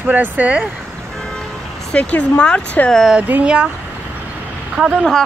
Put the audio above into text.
Burası 8 Mart Dünya Kadın.